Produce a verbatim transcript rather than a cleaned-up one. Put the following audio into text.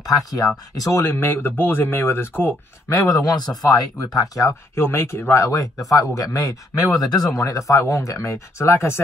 Pacquiao. It's all in May. The ball's in Mayweather's court. Mayweather wants a fight with Pacquiao. He'll make it right away. The fight will get made. Mayweather doesn't want it. The fight won't get made. So like I said,